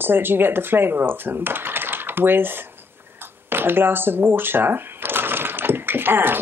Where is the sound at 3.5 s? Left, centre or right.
Right.